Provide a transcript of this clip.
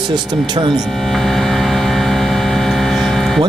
System turning.